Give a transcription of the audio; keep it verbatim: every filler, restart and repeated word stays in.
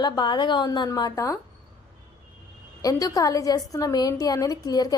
బాధగా ఉందన్నమాట. ఎందుకు ఖాళీ చేస్తున్నాం ఏంటి అనేది క్లియర్గా.